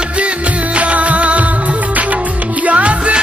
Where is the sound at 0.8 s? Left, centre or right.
Right.